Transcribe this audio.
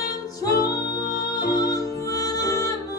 I'm strong when I'm